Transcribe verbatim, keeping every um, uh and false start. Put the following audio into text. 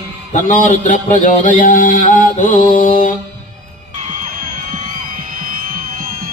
తన్నో రుద్ర ప్రచోదయాత్.